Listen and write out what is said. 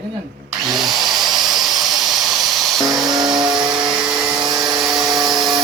Ganyan.